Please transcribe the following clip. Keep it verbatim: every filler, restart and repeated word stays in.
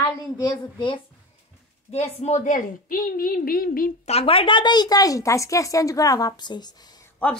A lindeza desse, desse modelinho. Bim, bim, bim, bim. Tá guardado aí, tá, gente? Tá esquecendo de gravar pra vocês. Ó,